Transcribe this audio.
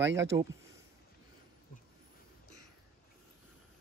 Anh ra chụp.